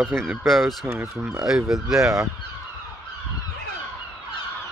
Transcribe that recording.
I think the bell's coming from over there.